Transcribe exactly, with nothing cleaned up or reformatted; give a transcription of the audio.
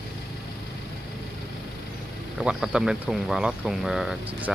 Các bạn quan tâm đến thùng và lót thùng trị giá.